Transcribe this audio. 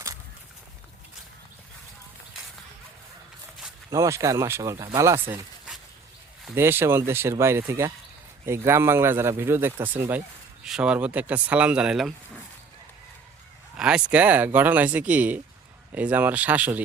নমস্কার মা সকলটা ভালো আছেন? দেশ এবং দেশের বাইরে থেকে এই গ্রাম বাংলার যারা ভিডিও দেখতেছেন ভাই, সবার প্রতি একটা সালাম জানাইলাম। আজকে ঘটনা হয়েছে কি, এই যে আমার শাশুড়ি।